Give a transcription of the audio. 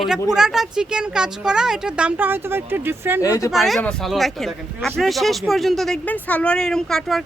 এটা পুরাটা চিকেন কাজ করা, এটার দামটা হয়তো বা একটু ডিফারেন্ট হতে পারে। দেখেন আপনারা শেষ পর্যন্ত দেখবেন, সালোয়ারে এরকম কাটওয়ার্ক।